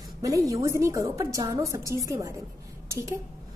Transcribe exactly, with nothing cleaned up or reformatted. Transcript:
भले यूज नहीं करो पर जानो सब चीज के बारे में, ठीक है।